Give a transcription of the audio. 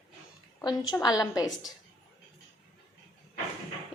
కొంచెం అల్లం పేస్ట్.